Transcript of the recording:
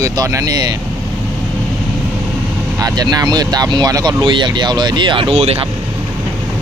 คือตอนนั้นนี่ อาจจะหน้ามืดตามัวแล้วก็ลุยอย่างเดียวเลยนี่ดูสิครับ